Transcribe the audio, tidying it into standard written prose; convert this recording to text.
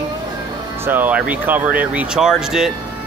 So I recovered it, recharged it.